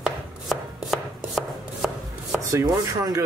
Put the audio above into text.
So you want to try and go